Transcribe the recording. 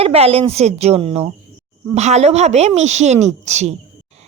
ব্যালেন্সের জন্য। ভালোভাবে মিশিয়ে নিচ্ছি।